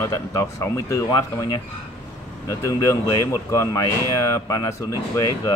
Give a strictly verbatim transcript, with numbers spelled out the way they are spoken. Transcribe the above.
Nó tận sáu mươi tư oát các bác nhé. Nó tương đương với một con máy Panasonic vê ích giê.